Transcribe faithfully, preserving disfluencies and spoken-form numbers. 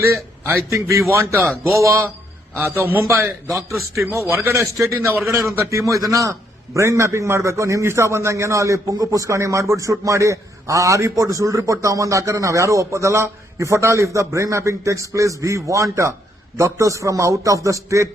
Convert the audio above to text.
I think we want Goa ಅಥವಾ Mumbai doctors team, ಹೊರಗಡೆ state ಇಂದ ಹೊರಗಡೆ ಇರುವಂತ ಟೀಮು ಇದನ್ನ ಬ್ರೈನ್ ಮ್ಯಾಪಿಂಗ್ ಮಾಡಬೇಕು. ನಿಮ್ಗೆ ಇಷ್ಟ ಬಂದಂಗೇನೋ ಅಲ್ಲಿ ಪುಂಗು ಪುಸ್ಕಾಣಿ ಮಾಡ್ಬಿಟ್ಟು ಶೂಟ್ ಮಾಡಿ ಆ ರಿಪೋರ್ಟ್ ಸುಳ್ಳು ರಿಪೋರ್ಟ್ ತಗೊಂಬಂದ್ ಹಾಕಿದ್ರೆ ನಾವ್ ಯಾರು ಒಪ್ಪೋದಲ್ಲ. If at all if the brain mapping takes place, we want doctors from out of the state.